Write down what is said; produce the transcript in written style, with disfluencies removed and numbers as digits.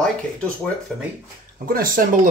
I like it, it does work for me. I'm going to assemble the